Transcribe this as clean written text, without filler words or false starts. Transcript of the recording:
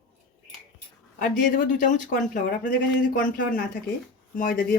আর দিয়ে দেবো 2 চামচ কর্নফ্লাওয়ার। আপনাদের কাছে যদি কর্নফ্লাওয়ার না থাকে ময়দা দিয়ে।